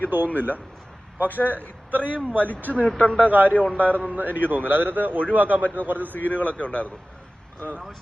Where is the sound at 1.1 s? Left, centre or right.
Right.